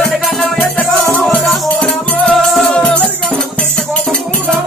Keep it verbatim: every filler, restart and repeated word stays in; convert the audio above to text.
కోపము.